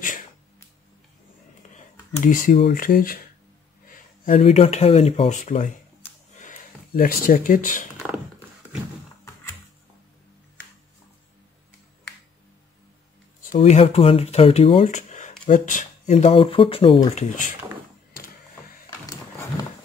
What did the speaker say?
DC voltage, and we don't have any power supply. Let's check it. So we have 230 volt, but in the output no voltage.